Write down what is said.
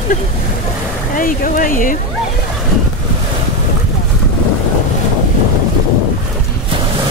There you go, where are you?